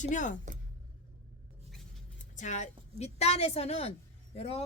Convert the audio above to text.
보시면 자, 밑단에서는.